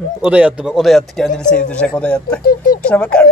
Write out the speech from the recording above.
O da yattı bak. O da yattı. Kendini sevdirecek. O da yattı. Şuna bakar.